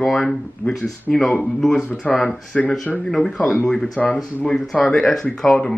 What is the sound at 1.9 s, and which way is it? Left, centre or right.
Speech, left.